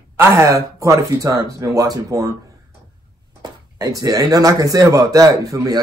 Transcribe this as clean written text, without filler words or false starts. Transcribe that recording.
I have quite a few times been watching porn. Ain't nothing I can say about that, you feel me?